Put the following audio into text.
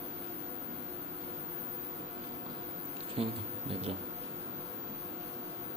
Ok, được rồi.